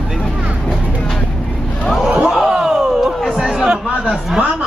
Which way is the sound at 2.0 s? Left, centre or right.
Centre.